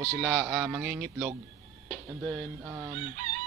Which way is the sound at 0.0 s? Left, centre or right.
Centre.